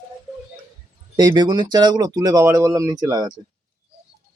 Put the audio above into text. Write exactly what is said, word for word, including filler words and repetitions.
এই বেগুনের চারাগুলো তুলে বাবারে বললাম নিচে লাগাতে।